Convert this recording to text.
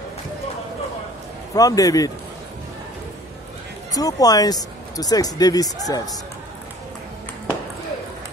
From David. 2 points to 6. Davis serves.